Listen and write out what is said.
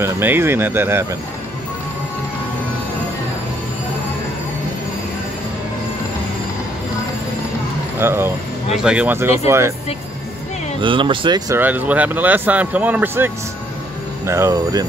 Amazing that that happened. Uh-oh. Looks like it wants to go quiet. This is the sixth spin. This is number 6. All right, this is what happened the last time. Come on, number 6. No, it didn't.